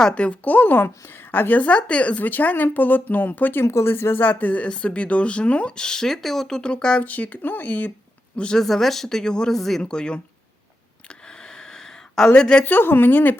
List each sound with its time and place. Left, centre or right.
0.1 s speech: left
1.7 s speech: left
3.6 s speech: left
4.2 s speech: left; by 6.6 s centre
6.6 s speech: centre
7.0 s speech: left
8.5 s speech: centre
9.6 s speech: centre
9.8 s speech: centre
11.1 s a sound: centre
12.3 s speech: centre
12.6 s speech: left